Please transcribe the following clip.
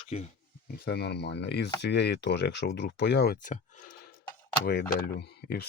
Все нормально. І з цієї теж, якщо вдруг появиться, видалю. І все.